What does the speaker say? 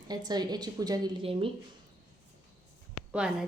याची पूजा केलेली आहे मी वाहनाची.